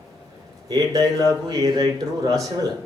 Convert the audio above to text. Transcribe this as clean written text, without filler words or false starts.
A dialogue A writer రాసేవాళ్ళ.